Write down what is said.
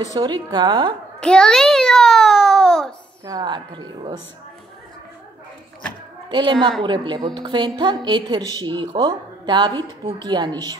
პროფესორი გრილოს. გააგრილოს. ტელემაყურებლებო, თქვენთან ეთერში იყო დავით ბუგიანიშვილი.